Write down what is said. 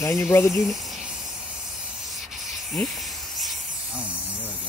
Name your brother Junior? Hmm? I don't know.